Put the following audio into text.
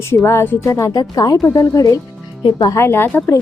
शिवा आशूच्या नात्यात काय बदल घडेल हे पाहायला आता.